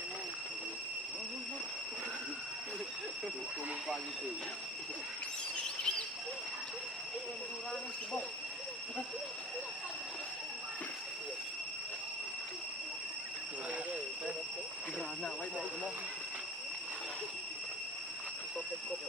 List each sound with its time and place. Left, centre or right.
5.6 s fowl: left